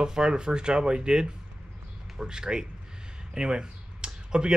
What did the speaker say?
So far, the first job I did works great. Anyway, hope you guys.